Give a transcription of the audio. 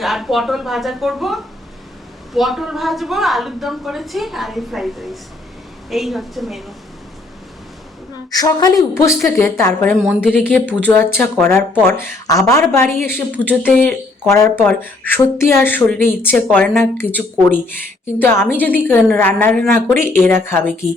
আর পটল ভাজা করব, পটল ভাজবো, আলুর দম করেছি, আর এই ফ্রাইড রাইস, এই হচ্ছে মেনু। সকালে উপোস থেকে তারপরে মন্দিরে গিয়ে পুজো আচ্চা করার পর আবার বাড়ি এসে পুজোতে করার পর সত্যি আর শরীরে ইচ্ছে করে না কিছু করি, কিন্তু আমি যদি রান্না না করি এরা খাবে কি?